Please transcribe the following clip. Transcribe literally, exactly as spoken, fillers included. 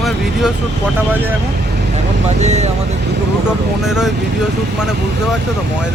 Video shoot কটা বাজে এখন? এখন বাজে আমাদের দুটো দুটো পনেরোয় ভিডিও শ্যুট, মানে বুঝতে পারছো তো ময়দান।